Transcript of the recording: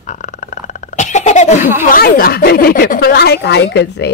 Fly Guy. Fly Guy could say.